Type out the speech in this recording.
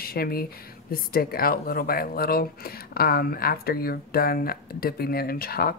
Shimmy the stick out little by little after you've done dipping it in chalk.